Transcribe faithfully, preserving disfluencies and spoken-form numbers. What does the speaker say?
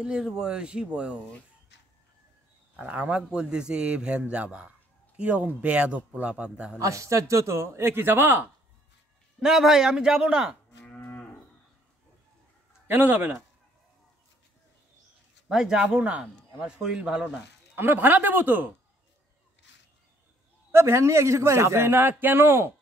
ছেলের বয়সই বয়স, আর আমাক বলতেছে এ ভ্যান যাবা, কিরকম বেয়াদব পোলা পান তাহলে। আশ্চর্য তো, এ কি যাবা? না ভাই, আমি যাব না। কেন যাবে না? ভাই যাব না আমি, আমার শরীর ভালো না। আমরা ভাড়া দেবো তো। ভ্যান নিয়ে কিছু যাবে না কেন?